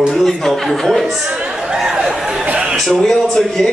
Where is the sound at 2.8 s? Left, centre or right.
Centre.